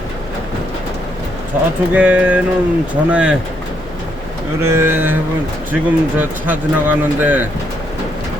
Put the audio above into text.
저쪽에는 전에 요래 해본 지금 저 차 지나가는데.